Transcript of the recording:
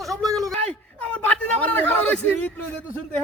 সব লয়ে গেল। আমার বাতি আমার খারাপ হইছে।